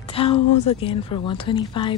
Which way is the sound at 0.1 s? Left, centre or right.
Centre.